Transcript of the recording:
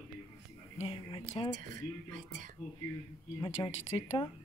ねえ、まーちゃん。まーちゃん落ち着いた？